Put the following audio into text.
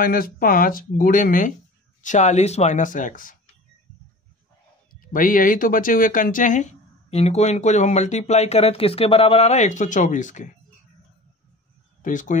Minus 5 गुणे में 40 minus x. भाई यही तो बचे हुए कंचे हैं, इनको जब हम मल्टीप्लाई करें तो किसके बराबर आ रहा है, 124 के। तो इसको।